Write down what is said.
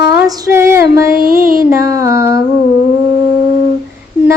ఆశ్రయమైనావు.